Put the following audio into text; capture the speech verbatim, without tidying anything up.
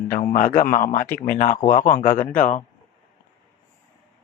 Magandang umaga mga kamatik, may nakakuha ko, ang gaganda oh.